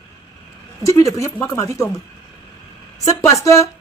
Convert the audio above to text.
Dites-lui de prier pour moi que ma vie tombe. Ce pasteur.